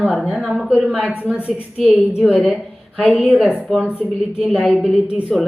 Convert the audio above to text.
പറഞ്ഞാൽ നമുക്കൊരു maximum 60 age വരെ ഹൈലി റെസ്പോൺസിബിലിറ്റിയും ലൈബിലിറ്റീസും ഉള്ള.